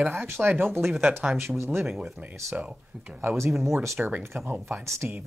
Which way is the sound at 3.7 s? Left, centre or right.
Right.